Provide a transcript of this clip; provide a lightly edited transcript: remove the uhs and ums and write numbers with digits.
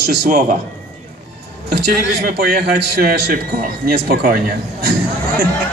Trzy słowa. To chcielibyśmy pojechać szybko, niespokojnie.